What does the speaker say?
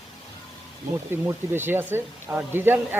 মূর্তি মূর্তি বেশি আছে আর ডিজাইন।